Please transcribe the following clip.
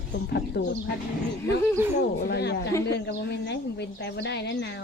ลมพัดตูด ลมพัดวีเนาะ โอ้อะไรอย่าง อาบกลางเดือนก็บ่แม่นได้เป็นไปบ่ได้แล้วหนาว